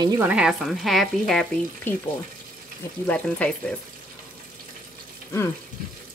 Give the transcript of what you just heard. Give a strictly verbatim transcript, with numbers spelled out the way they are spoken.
And you're gonna have some happy, happy people if you let them taste this. Mm.